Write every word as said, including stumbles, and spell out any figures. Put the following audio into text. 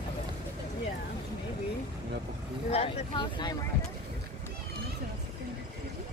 Yeah, maybe. Is that the Coliseum right there?